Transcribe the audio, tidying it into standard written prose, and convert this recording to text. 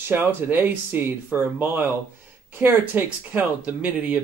Shouted "Ayseed" for a mile. Care takes count the minute he.